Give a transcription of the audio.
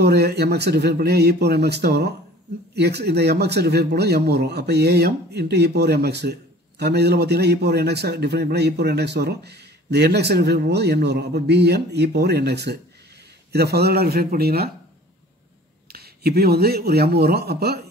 ஒரு எம்எக்ஸை டிஃபைன் பண்ணி e power MX தான் வரும். எக்ஸ் இந்த எம்எக்ஸை டிஃபைன் பண்ணும்போது எம் வரும். அப்போ am into e power mx. அதுமாதிரி இதில் பார்த்தீங்கன்னா e power nx define பண்ணால் e power nx வரும். இந்த என்எக்ஸை டிஃபைன் பண்ணும்போது என் வரும். அப்போ PN e power nx. இதை ஃபர்தராக டிஃபைன் பண்ணிங்கன்னா இப்பயும் வந்து ஒரு எம் வரும். அப்போ.